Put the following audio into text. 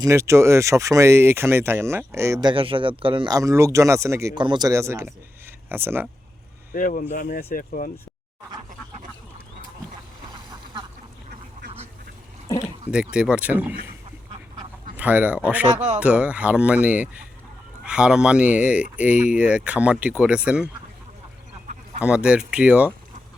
আপনি সবসময় এখানেই থাকেন না? এই দেখা সাক্ষাৎ করেন। আপনার লোকজন আছে নাকি, কর্মচারী আছে কিনা? আছে না? প্রিয় বন্ধু, আমি আছি এখন। দেখতেই পাচ্ছেন ভাইরা অসত্য হার মানিয়ে এই খামারটি করেছেন আমাদের প্রিয়।